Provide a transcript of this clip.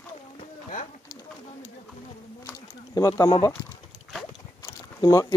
Imo tamo bo? Imo.